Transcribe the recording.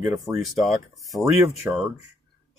Get a free stock free of charge.